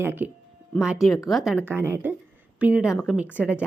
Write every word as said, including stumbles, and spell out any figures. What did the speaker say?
ആക്കി മാറ്റി വെക്കുക തണുക്കാനായിട്ട്. പിന്നീട് നമുക്ക് മിക്സിയുടെ.